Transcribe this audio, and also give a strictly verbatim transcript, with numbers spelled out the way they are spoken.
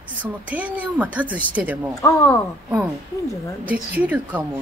その定年を待たずしてでも、ああ、うん、いいんじゃない？できるかも。